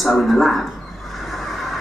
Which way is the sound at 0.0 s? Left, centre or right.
Centre.